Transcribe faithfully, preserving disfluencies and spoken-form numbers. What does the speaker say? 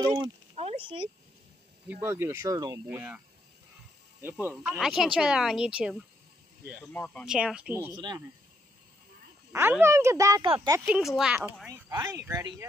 On? I want to see. You better get a shirt on, boy. Yeah. They'll put, I can't show that on YouTube. Yeah. Put a mark on you. Come on, Channel P G. sit down here. I'm going to back up. That thing's loud. I ain't, I ain't ready yet.